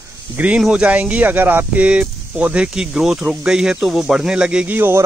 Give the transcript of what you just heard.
Green हो जाएंगी। अगर आपके पौधे की ग्रोथ रुक गई है तो वो बढ़ने लगेगी और